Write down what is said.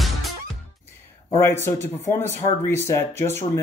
All right, so to perform this hard reset, just remember